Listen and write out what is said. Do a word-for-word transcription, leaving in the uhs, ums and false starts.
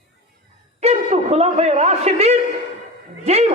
কিন্তু খোলাফায়ে রাশিদিন যেই।